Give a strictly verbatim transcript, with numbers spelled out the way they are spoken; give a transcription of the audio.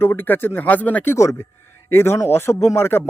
টোপটি খাচ্ছে, হাসবে না কি করবে? এই ধরনের অসভ্য মার্কা।